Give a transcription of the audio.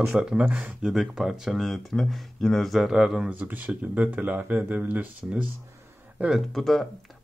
Yedek parça niyetine yine zararınızı bir şekilde telafi edebilirsiniz. Evet, bu da.